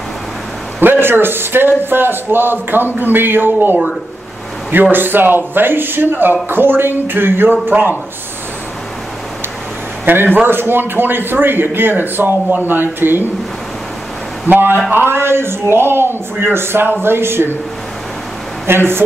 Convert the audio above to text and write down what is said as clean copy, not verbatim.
Let your steadfast love come to me, O Lord, your salvation according to your promise. And in verse 123, again in Psalm 119, my eyes long for your salvation and for